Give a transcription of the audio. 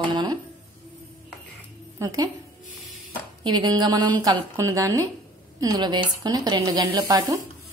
మనం. ఓకే, ఈ విధంగా మనం కలుపుకున్న దాన్ని ఇందులో వేసుకుని ఒక 2 గంటల పాటు.